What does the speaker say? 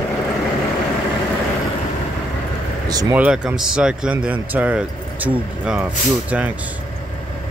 It's more like I'm cycling the entire two fuel tanks.